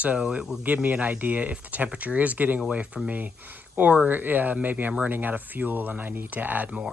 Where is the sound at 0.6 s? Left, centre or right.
Right.